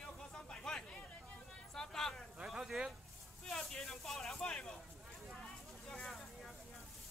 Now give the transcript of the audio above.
要扣300块，300。来头前。最后一个2包人买无？